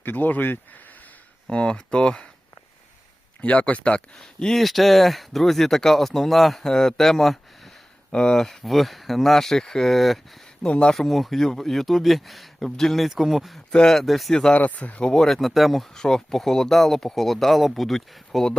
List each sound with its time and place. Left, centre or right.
0.0 s speech: left
1.5 s speech: centre
3.4 s speech: left
4.2 s speech: centre
8.1 s speech: centre
10.6 s speech: centre
10.9 s speech: centre
13.7 s speech: centre
14.3 s speech: centre
14.6 s speech: left
15.1 s speech: centre